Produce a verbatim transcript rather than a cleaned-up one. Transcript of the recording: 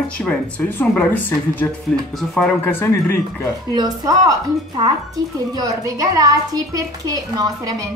Ci penso, io sono bravissimo ai fidget flip, so fare un casino di trick. Lo so, infatti te li ho regalati perché, no, seriamente.